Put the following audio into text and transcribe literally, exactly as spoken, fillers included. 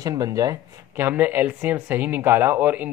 बन जाए कि हमने L C M सही निकाला और इन।